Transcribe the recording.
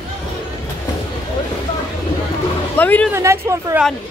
Let me do the next one for Rodney.